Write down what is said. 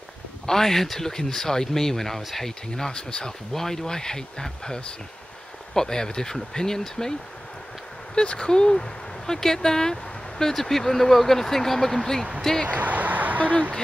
I had to look inside me when I was hating and ask myself, why do I hate that person? What, they have a different opinion to me? That's cool. I get that. Loads of people in the world are going to think I'm a complete dick. I don't care.